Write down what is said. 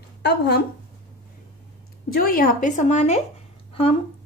अब हम जो यहाँ पे सामान है हम